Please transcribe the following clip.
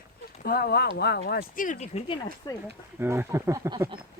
와, 와, 와, 와, 찍을 게 그렇게 났어요. 예.